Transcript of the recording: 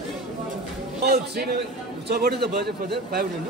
Oh, so what is the budget for that? 500, no?